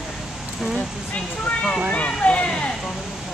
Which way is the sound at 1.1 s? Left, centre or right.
Centre.